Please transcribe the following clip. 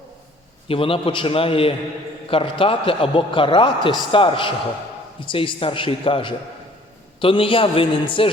І вона починає картати або карати старшого. І цей старший каже: то не я винен, це